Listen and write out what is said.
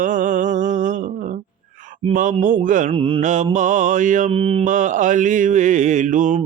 మముగన్న మాయమ్మ అలివేలు.